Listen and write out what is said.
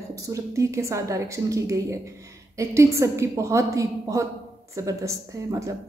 खूबसूरती के साथ डायरेक्शन की गई है। एक्टिंग सबकी बहुत ही बहुत ज़बरदस्त है, मतलब।